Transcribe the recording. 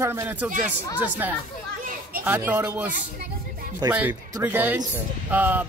Tournament until just now. I thought it was you played three games.